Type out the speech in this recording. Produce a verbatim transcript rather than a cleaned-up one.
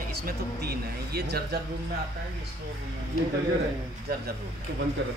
इसमें तो तीन है। ये जर्जर रूम में आता है, ये स्टोर रूम है, ये जर्जर है, जर्जर रूम है। तो बंद कर।